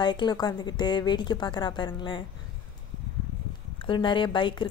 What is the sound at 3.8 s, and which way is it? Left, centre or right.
Speech, centre.